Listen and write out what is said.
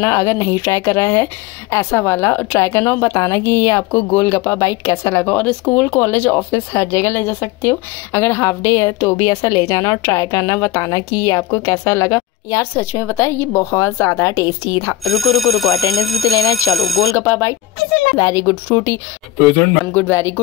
अगर नहीं ट्राई करा है ऐसा वाला ट्राई करना और बताना कि ये आपको गोलगप्पा बाइट कैसा लगा। और school, college, office हर जगह ले जा सकते हो। अगर हाफ डे है तो भी ऐसा ले जाना और ट्राई करना, बताना कि ये आपको कैसा लगा। यार सच में पता है ये बहुत ज़्यादा टेस्टी था। रुको रुको रुको, अटेंडेंस भी तो लेना है। चलो golgappa bite, very good, Frooti, good, very good.